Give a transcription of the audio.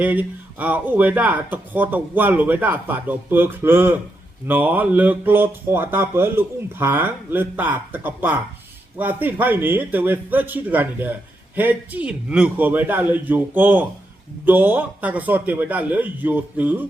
အိၣ်ဝဲဒၣ်တခီတဝၢ်လိာ်ဝဲဒၣ်အသးဒီးပၢချၢ လၢကျီထီအတၢ်ပၢလၢအူဖၣ် လၢတၢ်တကပၤ ပှၤသ့ၣ်တဖၣ်အံၤန့ၣ် တဲဝဲ 31 ဂၤန့ၣ်ဒီး ဟဲစံၣ်နုာ်ဃီၤဝဲဒၣ်လၢယိၤကီၢ် ဒီးတၢ်ကစီၣ်တဲဝဲဒၣ်လၢယိၤသုး